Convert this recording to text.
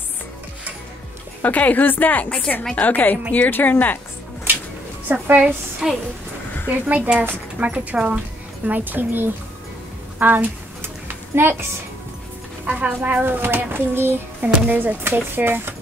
Okay, who's next? My turn, my turn. Okay, your turn next. So first, hey, here's my desk, my control, and my TV. Next, I have my little lamp thingy, and then there's a picture.